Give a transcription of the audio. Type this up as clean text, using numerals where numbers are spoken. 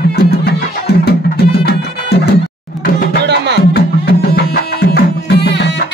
చూడమ్మా.